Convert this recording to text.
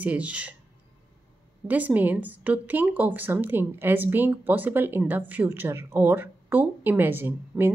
This means to think of something as being possible in the future or to imagine.